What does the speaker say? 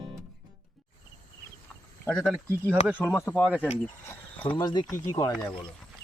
আচ্ছা, তাহলে কি কি হবে? শোল মাছ তো পাওয়া গেছে আজকে। শোল মাছ দিয়ে কি কি করা যায় বলো?